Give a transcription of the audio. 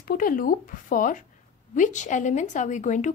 Put a loop for which elements are we going to